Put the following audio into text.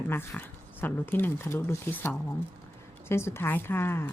มาค่ะ สอดรูที่1ทะลุรูที่2เส้นสุดท้ายค่ะ